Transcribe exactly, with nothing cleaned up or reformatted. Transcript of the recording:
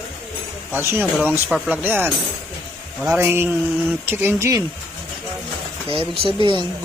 Pansin nyo, dalawang spark plug na yan. Wala ring check engine. Kaya ibig sabihin,